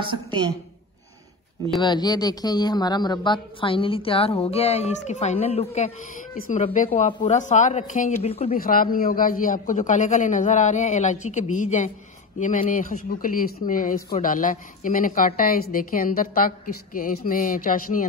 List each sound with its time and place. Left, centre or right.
1.8 s speech: centre